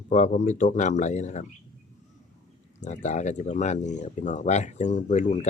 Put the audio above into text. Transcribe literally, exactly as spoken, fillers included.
เพราะว่าผมไปตกน้ำไหลนะครับ หน้าตาก็จะประมาณนี้ครับพี่น้องไปยังไปลุ้นกัน